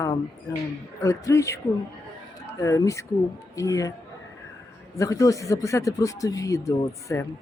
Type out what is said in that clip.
Електричку міську і захотілося записати просто відео це.